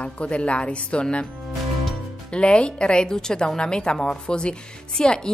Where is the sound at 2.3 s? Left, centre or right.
Left.